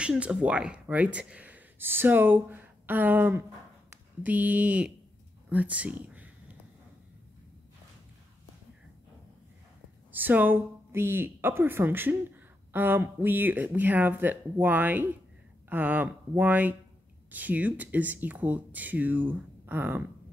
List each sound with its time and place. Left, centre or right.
0.0 s speech: centre
10.1 s speech: right